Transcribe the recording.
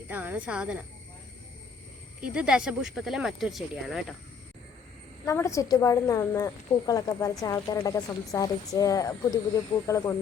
ഇതാണ് സാധനം. ഇത് ദശപുഷ്പത്തിലെ മറ്റൊരു ചെടിയാണ് കേട്ടോ. നമ്മുടെ ചുറ്റുപാടും നടന്ന് പൂക്കളൊക്കെ പറിച്ച് ആൾക്കാരോടൊക്കെ സംസാരിച്ച് പുതിയ പുതിയ പൂക്കൾ.